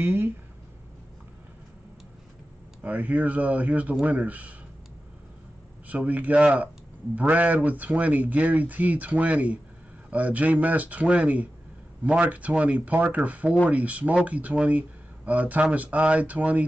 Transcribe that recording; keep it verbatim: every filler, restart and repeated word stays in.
All right, here's uh here's the winners. So we got Brad with twenty, Gary T twenty, uh, J Mess twenty, Mark twenty, Parker forty, Smokey twenty, uh, Thomas I twenty.